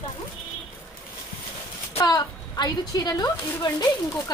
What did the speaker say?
5 చీరలు ఇదిగోండి. ఇంకొక.